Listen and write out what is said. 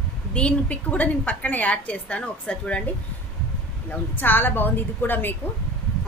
దీని పిక్ కూడా నేను పక్కన యాడ్ చేస్తాను, ఒకసారి చూడండి. ఇలా ఉంది, చాలా బాగుంది ఇది కూడా మీకు.